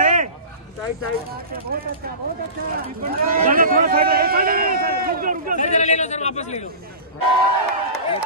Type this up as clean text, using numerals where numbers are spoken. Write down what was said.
Side side. थोड़ा side, रुक जाओ, रुक जाओ। सर जरा ले लो सर, वापस ले लो।